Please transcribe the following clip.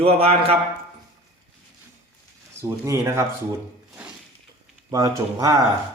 ว่าพานครับ สูตรนี้นะครับ สูตร บาวจงผ้า